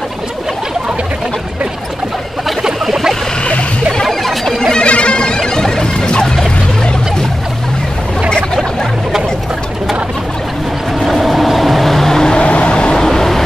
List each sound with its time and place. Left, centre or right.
2.6 s a sound: centre
4.0 s music: centre
4.7 s bagpipes: left
5.9 s music: left
11.1 s train: centre
12.4 s vehicle: left
12.9 s vehicle: centre